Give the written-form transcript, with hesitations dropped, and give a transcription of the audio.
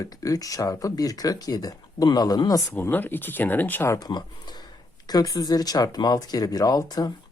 3 çarpı 1 kök 7. Bunun alanı nasıl bulunur? İki kenarın çarpımı. Köksüzleri çarptım. 6 kere 1 6.